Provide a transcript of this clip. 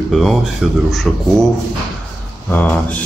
Федор Ушаков.